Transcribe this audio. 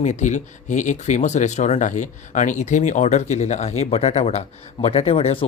येथील हे एक फेमस रेस्टॉरंट आहे आणि इथे मी ऑर्डर केलेला आहे बटाटावडा. बटाटेवड्यासोबत.